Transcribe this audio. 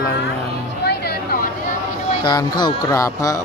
รายงานการเข้ากราบพระ